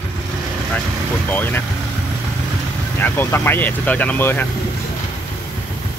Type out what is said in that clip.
Đây, full bộ nha anh em. Nhả côn tắt máy với Exciter 150 ha.